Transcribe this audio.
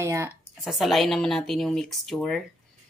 Kaya, sasalain naman natin yung mixture.